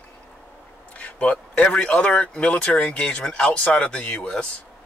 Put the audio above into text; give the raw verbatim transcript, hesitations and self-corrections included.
But every other military engagement outside of the U S.